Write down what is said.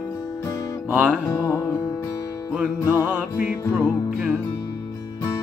My heart would not be broken.